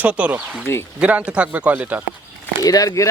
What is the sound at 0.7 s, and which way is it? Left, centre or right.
Speech, left.